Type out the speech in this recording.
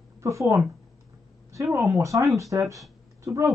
Perform 0 or more silent steps to